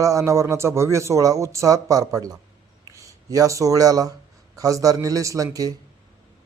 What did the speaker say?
अनावरणाचा भव्य सोहळा उत्साहात पार पडला. या सोहळ्याला खासदार निलेश लंके.